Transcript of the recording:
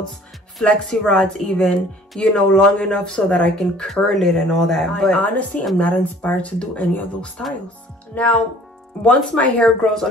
Flexi rods even, you know, long enough so that I can curl it and all that. But I honestly am not inspired to do any of those styles. Now, once my hair grows a